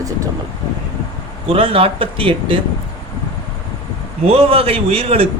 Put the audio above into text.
திருச்சிற்றம்பலம். குறள் 48. மூவகை உயிர்களுக்கு.